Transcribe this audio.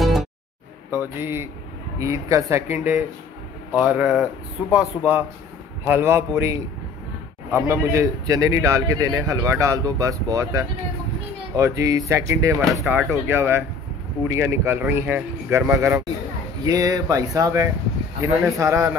तो जी ईद का second day और सुबह सुबह हलवा पूरी। अब ना मुझे चने नहीं डाल के देने, हलवा डाल दो बस, बहुत है। और जी सेकंड डे हमारा स्टार्ट हो गया हुआ है, पूरियाँ निकल रही हैं गर्मा गर्म। ये भाई साहब हैं, इन्होंने सारा।